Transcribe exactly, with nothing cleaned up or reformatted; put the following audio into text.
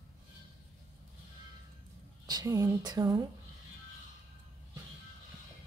Chain two.